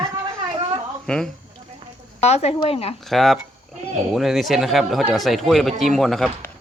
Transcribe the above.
อ๋อ ใส่ถ้วยนะ ครับ โอ้โห นี่เสร็จนะครับ เดี๋ยวเขาจะใส่ถ้วยไปจิ้มก่อนนะครับ